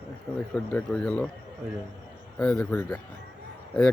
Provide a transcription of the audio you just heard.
এখানে খড়িটা কই গেল? এই যে খড়িটা। এই।